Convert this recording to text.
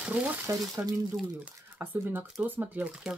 Просто рекомендую. Особенно кто смотрел, как я